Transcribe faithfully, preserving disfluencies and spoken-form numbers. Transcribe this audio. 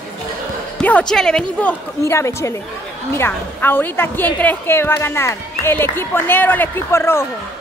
Viejo Chele, vení vos. Mira, ve, Chele. Mira, ahorita, ¿quién crees que va a ganar? ¿El equipo negro o el equipo rojo?